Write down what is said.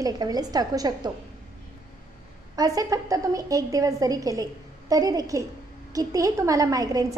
एका वेळेस टाकू शकतो. असे फक्त तुम्ही एक दिवस जरी केले तरी देखील कितीही तुम्हाला मायग्रेनचा